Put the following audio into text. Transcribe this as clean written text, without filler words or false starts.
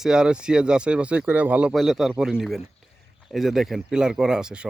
আর CA যাচাই বাছাই করে ভালো পাইলে তারপরে নেবেন। এই যে দেখেন পিলার করা আছে সব।